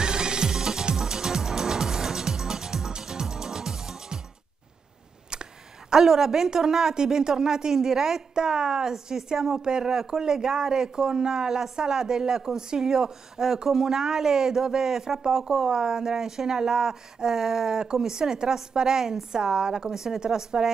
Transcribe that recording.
Allora, bentornati in diretta, ci stiamo per collegare con la sala del Consiglio Comunale dove fra poco andrà in scena la Commissione Trasparenza.